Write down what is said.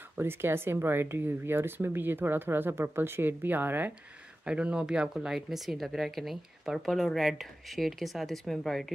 और इसके ऐसे एम्ब्रॉयडरी हुई है और इसमें भी ये थोड़ा थोड़ा सा पर्पल शेड भी आ रहा है। I don't know अभी आपको लाइट में सही लग रहा है कि नहीं। पर्पल और रेड शेड के साथ इसमें एम्ब्रॉयडरी।